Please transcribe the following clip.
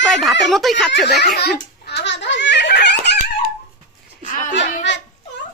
প্রায় ভাতের মতোই খাচ্ছে দেখেন।